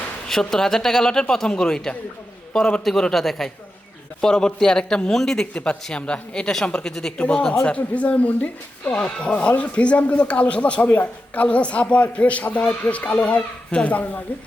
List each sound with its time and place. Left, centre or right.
0.3 s a man's voice: centre
2.8 s speech: centre
6.5 s a man's voice: centre; by 8.9 s left
8.9 s a man's voice: centre; by 14.2 s left